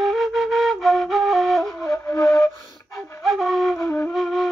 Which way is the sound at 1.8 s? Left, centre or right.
Left.